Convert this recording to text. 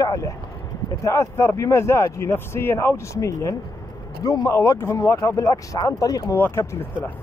جعله يتأثر بمزاجي نفسيا أو جسميا بدون ما أوقف المواكبة، بالعكس عن طريق مواكبتي للثلاث.